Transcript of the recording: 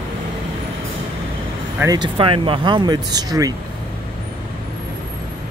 I need to find Muhammad Street.